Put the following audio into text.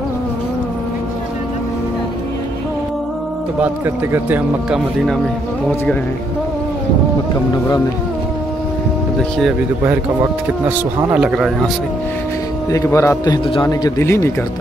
तो बात करते करते हम मक्का मदीना में पहुंच गए हैं, मक्का मुनव्वरा में। तो देखिए अभी दोपहर का वक्त कितना सुहाना लग रहा है यहाँ से। एक बार आते हैं तो जाने के दिल ही नहीं करता।